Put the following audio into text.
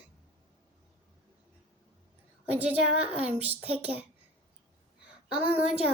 Hoca cevap vermiş teke. Aman hocam.